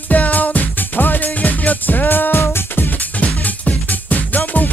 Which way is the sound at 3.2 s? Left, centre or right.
Left.